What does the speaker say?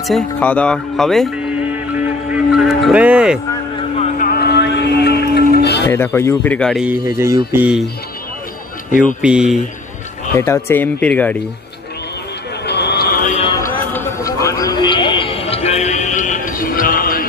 খাওয়া দাওয়া হবে। ওরে এই দেখো ইউপির গাড়ি, এই যে ইউপি, ইউপি, এটা হচ্ছে এমপির গাড়ি।